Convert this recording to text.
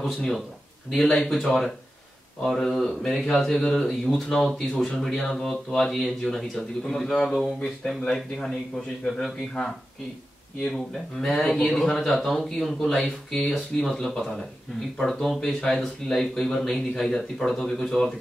कुछ नहीं होता, रियल लाइफ कुछ और है। और मेरे ख्याल से अगर यूथ ना होती, सोशल मीडिया ना होता, तो आज ये एनजीओ नहीं चलती। तो मतलब आप लोगों को इस टाइम लाइफ दिखाने की कोशिश कर रहे हो कि हाँ कि ये रूट है। मैं ये दिखाना चाहता हूँ कि उनको लाइफ के असली मतलब पता लगे कि पर्दों पे शायद असली लाइफ कई बार नहीं दिखाई जाती, पर्दों पे कुछ और।